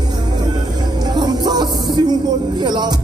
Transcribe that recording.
आमचा सिंह गेला.